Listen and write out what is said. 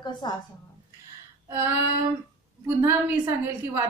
कसा असावा? पुन्हा मी सांगेल की.